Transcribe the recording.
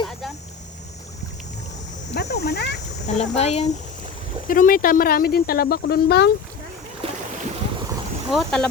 Bato man na. Talaba yan. Pero may marami din talabak doon bang. Oh, talaba.